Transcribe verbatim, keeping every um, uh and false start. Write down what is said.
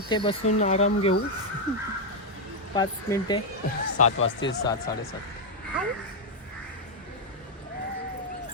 इथे बसून आराम घेऊ पाच मिनिटे. सात वाजते, सात साडेसात.